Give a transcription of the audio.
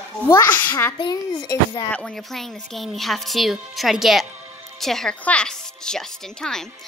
What happens is that when you're playing this game, you have to try to get to her class just in time.